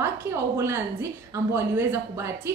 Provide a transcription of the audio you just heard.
Wanawake wa Uholanzi ambao waliweza kubahatika.